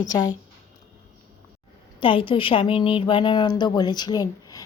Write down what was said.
চায়। তাই তো স্বামী নির্বাণানন্দ বলেছিলেন,